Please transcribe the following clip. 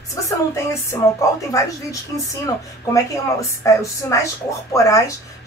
Se você não tem esse Simancol, tem vários vídeos que ensinam como é que os sinais corporais.